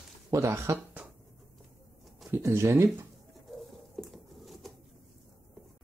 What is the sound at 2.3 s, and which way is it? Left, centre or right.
Speech, right.